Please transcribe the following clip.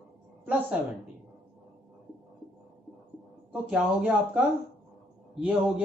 Plus 17। तो क्या हो गया आपका, ये हो गया।